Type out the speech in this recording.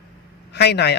ให้นาย